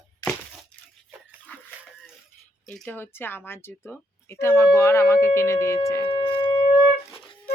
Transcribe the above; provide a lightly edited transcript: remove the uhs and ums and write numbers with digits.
এইটা হচ্ছে আমার জুতো, এটা আমার বর আমাকে কিনে দিয়েছে।